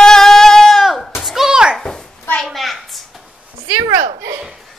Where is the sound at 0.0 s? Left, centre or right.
Centre.